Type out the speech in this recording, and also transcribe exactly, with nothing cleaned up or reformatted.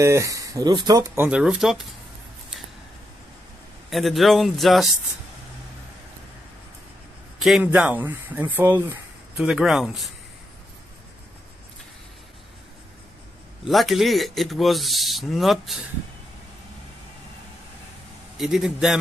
Rooftop, on the rooftop, and the drone just came down and fall to the ground. Luckily, it was not, it didn't damage.